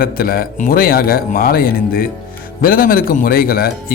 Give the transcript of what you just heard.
நேரத்தில் முறையாக மாலை அணிந்து விரதம் இருக்கும் முறைகளை.